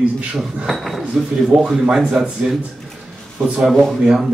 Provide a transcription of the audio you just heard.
Die sind schon so viele Wochen im Einsatz sind. Vor 2 Wochen, wir haben